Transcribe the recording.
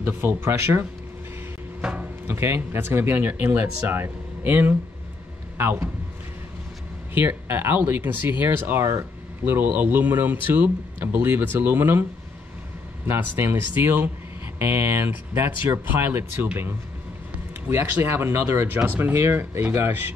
The full pressure. Okay, that's going to be on your inlet side. In, out. Here at outlet, you can see here's our little aluminum tube. I believe it's aluminum, not stainless steel. And that's your pilot tubing. We actually have another adjustment here that you guys